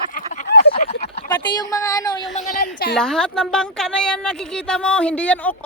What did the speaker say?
Pati yung mga ano, yung mga lantsa. Lahat ng bangka na yan nakikita mo, hindi yan.